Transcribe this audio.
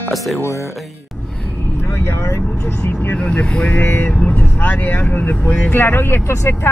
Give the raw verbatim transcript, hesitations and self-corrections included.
As they were a year. No, y ahora hay muchos sitios donde puedes, muchas áreas donde puedes. Claro, y esto se está.